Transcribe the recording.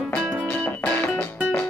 (no speech)